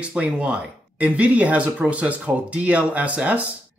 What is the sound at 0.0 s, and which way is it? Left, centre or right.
Speech, right.